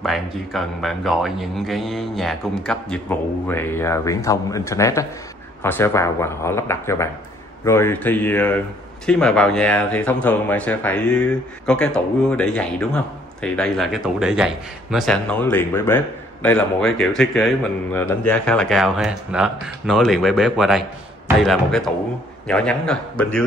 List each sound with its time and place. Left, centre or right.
0.0 s speech: centre